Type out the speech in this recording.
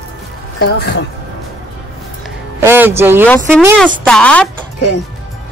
ככה. איזה יופי, מי עשתה את? כן.